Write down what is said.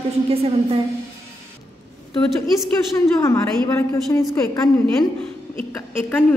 Question कैसे बनता है। तो बच्चों इस क्वेश्चन जो हमारा ये वाला क्वेश्चन है, इसको एकन यूनियन।